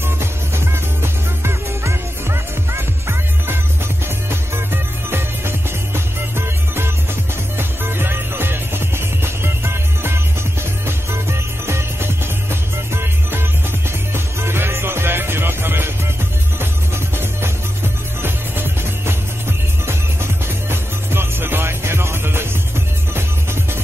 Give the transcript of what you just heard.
Your name's not Dan, you're not coming in. Not tonight, you're not on the list.